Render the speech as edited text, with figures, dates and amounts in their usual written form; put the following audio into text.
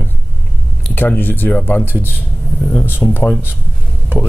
You can use it to your advantage at some points, but